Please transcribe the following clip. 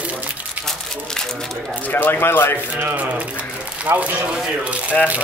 It's kind of like my life. Ouch.